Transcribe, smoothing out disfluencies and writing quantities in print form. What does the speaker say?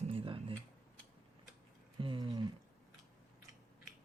네.